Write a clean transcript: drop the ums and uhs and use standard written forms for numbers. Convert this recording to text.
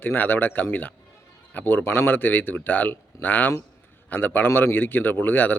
அதை விட கம்மி தான். அப்போ ஒரு பனைமரத்தை வைத்து விட்டால் நாம் அந்த பனைமரம் இருக்கின்ற பொழுது.